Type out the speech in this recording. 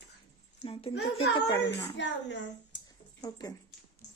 না, তুমি তো খেতে পারো না। দাও না। ওকে।